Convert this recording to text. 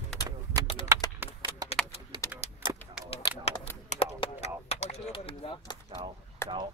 Ciao, ciao, ciao.